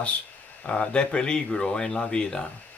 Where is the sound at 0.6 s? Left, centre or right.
Centre.